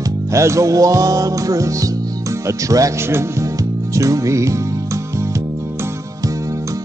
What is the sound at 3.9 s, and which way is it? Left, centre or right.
Music, right.